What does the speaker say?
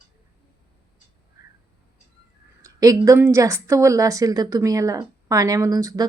एकदम जास्त वल्ला असेल तर तुम्ही ह्याला पाण्यामधून सुद्धा.